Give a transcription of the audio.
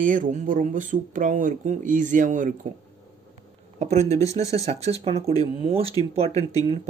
ரொம்ப ரொம்ப சூப்பராகவும் இருக்கும், ஈஸியாகவும் இருக்கும். அப்புறம் இந்த பிஸ்னஸை சக்ஸஸ் பண்ணக்கூடிய மோஸ்ட் இம்பார்ட்டன்ட் திங்னு.